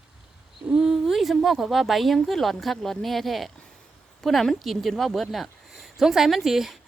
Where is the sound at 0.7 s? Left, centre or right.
Centre.